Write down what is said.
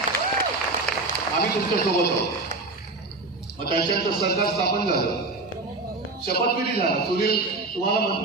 आम्ही तुमच्या सोबत आहोत. मग त्याच्यानंतर सरकार स्थापन झालं, शपथविधी झाला. सुनील, तुम्हाला.